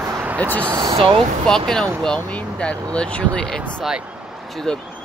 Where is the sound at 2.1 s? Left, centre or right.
Left.